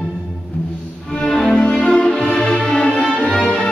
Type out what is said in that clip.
(no speech)